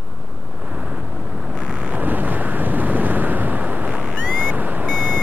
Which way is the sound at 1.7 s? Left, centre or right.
Right.